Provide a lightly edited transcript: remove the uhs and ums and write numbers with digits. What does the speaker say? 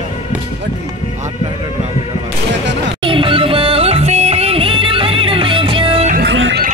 मंगवाऊं फिर।